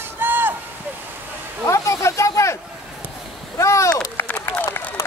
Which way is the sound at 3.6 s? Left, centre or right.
Left.